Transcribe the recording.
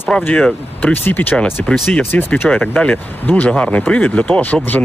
Насправді, при всій печальності, при всій, я всім співчуваю і так далі, дуже гарний привід для того, щоб вже.